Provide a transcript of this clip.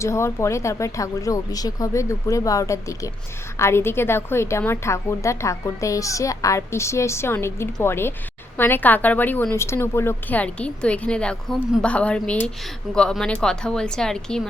হওয়ার পরে তারপরে ঠাকুরের অভিষেক হবে দুপুরে 12টার দিকে। আর এদিকে দেখো এটা আমার ঠাকুরদা এসছে আর পিসি এসছে অনেকদিন পরে, মানে কাকার বাড়ি অনুষ্ঠান উপলক্ষে আর কি। তো এখানে দেখো বাবার মেয়ে মানে কথা বলছে আর কি।